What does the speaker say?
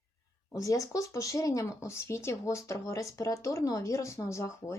У зв'язку з поширенням у світі гострого респіраторного вірусного захворювання.